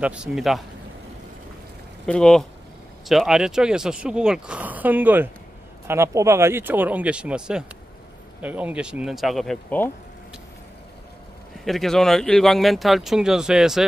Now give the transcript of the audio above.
아름답습니다. 그리고 저 아래쪽에서 수국을 큰 걸 하나 뽑아가 이쪽으로 옮겨 심었어요. 여기 옮겨 심는 작업했고, 이렇게 해서 오늘 일광멘탈 충전소에서.